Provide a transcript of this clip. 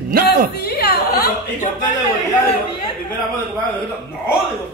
No. Sí, ajá. Y con usted de seguridad, digo, primera voz de compadre, no, digo.